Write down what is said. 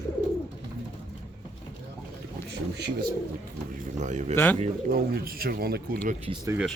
Siwe spodnie kurwa mają, wiesz. Tak? No u mnie czerwone kurwa kisty, wiesz.